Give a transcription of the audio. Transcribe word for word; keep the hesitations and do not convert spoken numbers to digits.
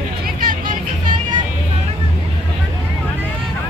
Chicas,